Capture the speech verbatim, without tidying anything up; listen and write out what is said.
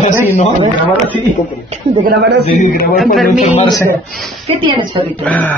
Así, ¿no? De grabar así. De grabar así. De grabar para no enfermarse. ¿Qué tienes, Ferrito?